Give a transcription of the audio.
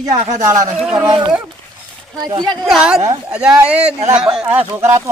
ગયા આખા દાડાના શું કરવાનું? અજા એ. અલા, આ છોકરા.